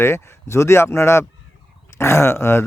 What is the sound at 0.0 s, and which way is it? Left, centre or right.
Speech, left.